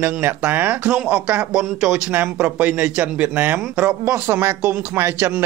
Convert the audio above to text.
និងអ្នកតាក្នុងឱកាសបុណ្យចូលឆ្នាំប្រពៃណីចិនវៀតណាមរបស់សមាគមខ្មែរចិន។